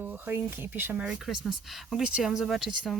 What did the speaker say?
Choinki i pisze Merry Christmas. Mogliście ją zobaczyć, tą.